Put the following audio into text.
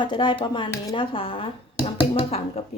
จะได้ประมาณนี้นะคะ น้ำพริกมะขามกะปิ